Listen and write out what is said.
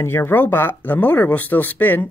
And your robot, the motor will still spin.